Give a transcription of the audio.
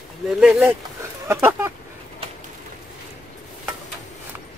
Lên lên lên.